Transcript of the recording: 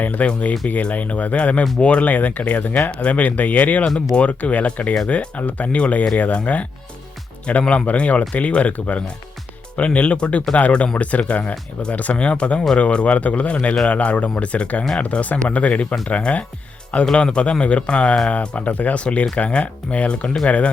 Line தான் இவங்க இபிகே line வருது. அதேமாதிரி போரெல்லாம் எதுவும் கிடையாதுங்க. அதேமாதிரி இந்த ஏரியாவில் வந்து போருக்கு வேலை கிடையாது. நல்ல தண்ணி உள்ள ஏரியா தாங்க. இடமெல்லாம் பாருங்கள் எவ்வளோ தெளிவாக இருக்குது பாருங்கள். அப்புறம் நெல் போட்டு இப்போ தான் அறுவடை முடிச்சிருக்காங்க. இப்போ தற்சமயமாக பார்த்தா ஒரு வாரத்துக்குள்ளே தான் நெல்லெல்லாம் அறுவடை முடிச்சிருக்காங்க. அடுத்த வருஷம் பண்ணுறதை ரெடி பண்ணுறாங்க. அதுக்குள்ளே வந்து பார்த்தா நம்ம விற்பனை பண்ணுறதுக்காக சொல்லியிருக்காங்க. மேற்கொண்டு வேறு எதுவும்.